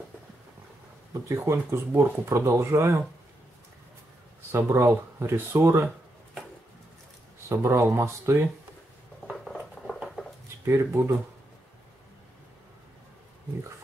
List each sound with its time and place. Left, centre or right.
1.3 s speech: right
4.5 s speech: right
7.4 s speech: right
9.3 s a sound: centre
10.6 s speech: right